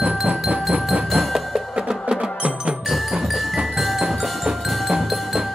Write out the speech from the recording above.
(no speech)